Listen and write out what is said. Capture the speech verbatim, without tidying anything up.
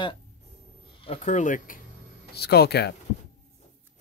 Acrylic skull cap.